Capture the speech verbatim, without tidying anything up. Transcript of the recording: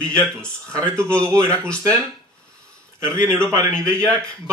Bilatuz. Jarraituko dugu erakusten herrien Europaren ideiak.